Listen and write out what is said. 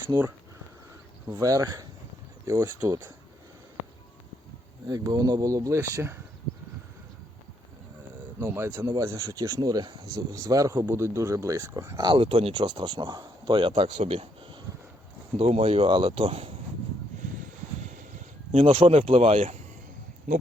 Шнур вверх і ось тут. Якби воно було ближче. Ну, мається на увазі, що ті шнури зверху будуть дуже близько. Але то нічого страшного. То я так собі думаю, але то ні на що не впливає. Ну,